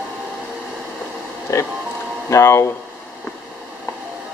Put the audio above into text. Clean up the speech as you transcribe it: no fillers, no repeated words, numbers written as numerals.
Okay, now.